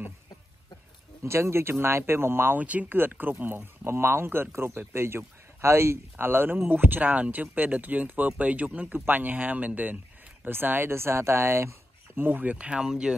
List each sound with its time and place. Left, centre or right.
1.2 s speech: right
2.6 s speech: right
12.2 s speech: right
12.5 s speech: centre